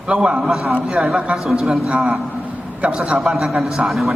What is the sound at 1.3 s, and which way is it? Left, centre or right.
Speech, centre.